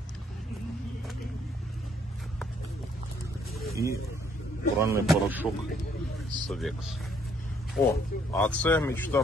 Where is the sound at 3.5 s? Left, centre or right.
Centre.